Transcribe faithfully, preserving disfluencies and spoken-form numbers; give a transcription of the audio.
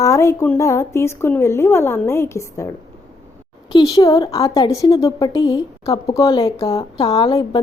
ఆరేయకుండా తీసుకుని వెళ్ళి వాళ్ళ అన్నయ్యకి ఇస్తాడు. కిషోర్ ఆ తడిసిన దుప్పటి కప్పుకోలేక చాలా ఇబ్బంది.